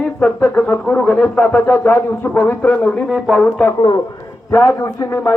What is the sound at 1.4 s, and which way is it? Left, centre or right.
Speech, left.